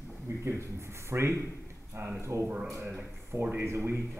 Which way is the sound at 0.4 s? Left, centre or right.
Right.